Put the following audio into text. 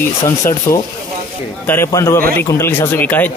6753 रुपये प्रति क्विंटल के हिसाब से बिका है।